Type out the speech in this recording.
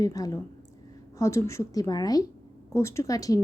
ভালো। হজম শক্তি বাড়ায়, কোষ্ঠকাঠিন্য।